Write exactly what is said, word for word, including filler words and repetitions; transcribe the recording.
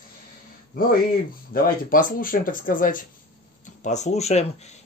Ну и давайте послушаем, так сказать. Послушаем.